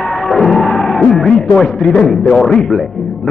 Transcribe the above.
Un grito estridente, horrible.